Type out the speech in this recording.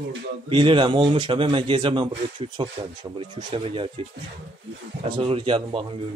Bilirəm, olmuşam. Mən gecə burada 2-3 çox gəlmişəm. Burada 2-3 dəfə gəlib keçmişəm. Əsas oraya gəldim, baxım görüm.